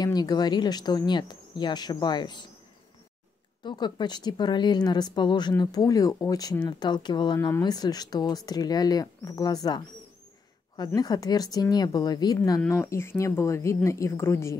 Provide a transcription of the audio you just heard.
Мне говорили, что нет, я ошибаюсь. То, как почти параллельно расположены пули, очень наталкивало на мысль, что стреляли в глаза. Входных отверстий не было видно, но их не было видно и в груди.